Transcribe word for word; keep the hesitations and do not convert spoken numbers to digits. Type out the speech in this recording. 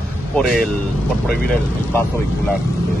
Por, el, por prohibir el, el paso vehicular.